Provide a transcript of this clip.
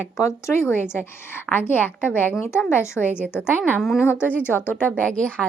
ব্যাগপত্রই হয়ে যায়। আগে একটা ব্যাগ নিতাম, ব্যাস হয়ে যেত, তাই না? মনে হতো যে যতটা ব্যাগে।